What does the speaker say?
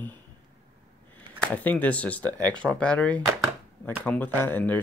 I think this is the extra battery that come with that, and